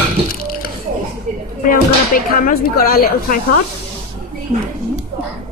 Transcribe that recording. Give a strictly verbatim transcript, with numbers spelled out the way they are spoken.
We haven't got our big cameras, we've got our little tripod. Mm-hmm.